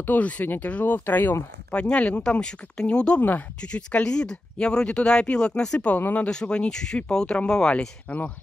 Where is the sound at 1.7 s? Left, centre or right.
Centre.